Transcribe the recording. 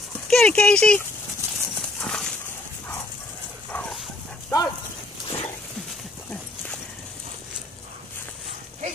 Get it, Casey. Done.